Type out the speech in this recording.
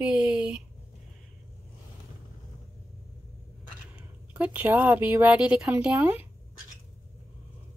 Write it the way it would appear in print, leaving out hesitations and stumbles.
Good job. Are you ready to come down?